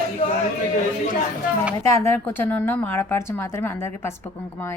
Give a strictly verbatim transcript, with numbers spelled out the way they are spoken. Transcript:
మేమైతే అందరం కూర్చొని ఉన్నాం. ఆడపడుచు మాత్రమే అందరికీ పసుపు కుంకుమ.